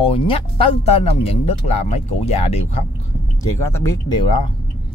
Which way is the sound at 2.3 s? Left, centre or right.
Left.